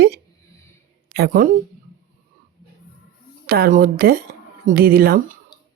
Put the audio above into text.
এখন তার মধ্যে দিয়ে দিলাম।